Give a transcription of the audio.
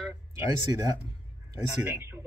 I see that. I see that.